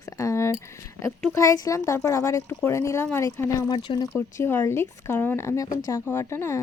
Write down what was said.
আর একটু খাইয়েছিলাম, তারপর আবার একটু করে নিলাম। আর এখানে আমার জন্য করছি হরলিক্স, কারণ আমি এখন চা খাওয়াটা না।